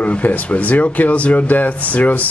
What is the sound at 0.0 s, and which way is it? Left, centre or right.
Speech, left.